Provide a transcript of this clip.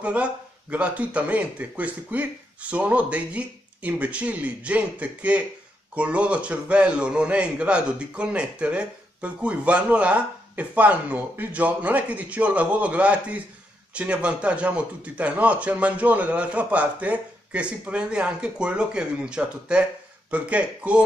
Gratuitamente. Questi qui sono degli imbecilli, gente che col loro cervello non è in grado di connettere, per cui vanno là e fanno il gioco. Non è che dici io lavoro gratis, ce ne avvantaggiamo tutti te, no, c'è il mangione dall'altra parte che si prende anche quello che ha rinunciato te, perché come